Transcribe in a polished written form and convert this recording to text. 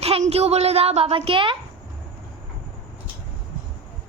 Thank you বলে দাও বাবাকে।